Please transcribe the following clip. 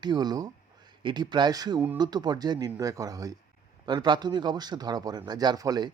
হলো, এটি প্রায়শই উন্নত পর্যায়ে নির্ণয় করা হয়, মানে প্রাথমিক অবস্থায় ধরা পড়ে না, যার ফলে।